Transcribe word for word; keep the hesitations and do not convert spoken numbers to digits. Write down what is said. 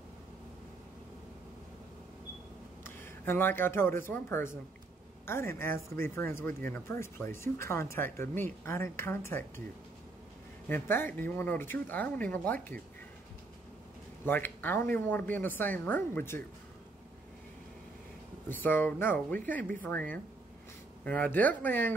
And like I told this one person, I didn't ask to be friends with you in the first place. You contacted me. I didn't contact you. In fact, do you wanna know the truth? I don't even like you. Like, I don't even wanna be in the same room with you. So, no, we can't be friends. And I definitely ain't